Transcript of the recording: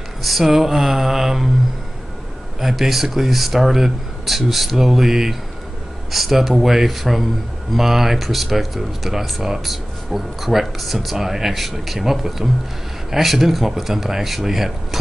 So I basically started to slowly step away from my perspective that I thought were correct since I actually came up with them. I actually didn't come up with them, but I actually had put